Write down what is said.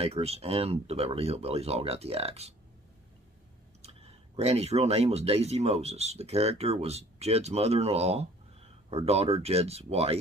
Makers and the Beverly Hillbillies all got the axe. Granny's real name was Daisy Moses. The character was Jed's mother-in-law, her daughter Jed's wife.